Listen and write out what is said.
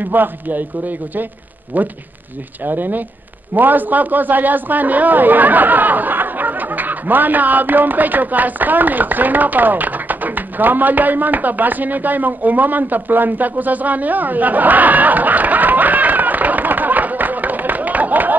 Baj yaykurayku chay wat'i rikch'arini mosqokusallasqani oy. Mana avionpichu kasqani, sinoqa kamallaymanta basinikayman umamanta plantakusasqani oy.